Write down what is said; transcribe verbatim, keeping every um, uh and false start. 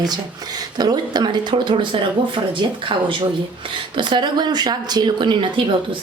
છે. તો રોજ તમારે થોડો થોડો સરગવો ફરજિયાત ખાવો જોઈએ. તો સરગવાનું શાક જે લોકોને નથી ભાવતું.